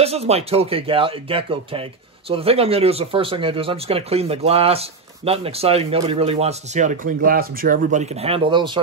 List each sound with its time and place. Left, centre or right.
0.0 s speech: centre